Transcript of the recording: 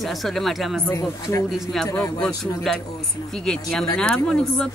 So dem a tell mi fi go through this, mi haffi go through that fi get it. And mi nuh have money fi go.